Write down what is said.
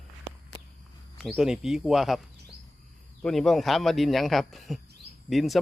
นี่ตัวนี้ปีกว่าครับ ตัวนี้บ่ต้องถามว่าดินหยังครับ ดินส